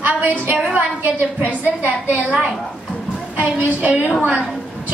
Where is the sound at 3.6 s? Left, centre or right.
Right.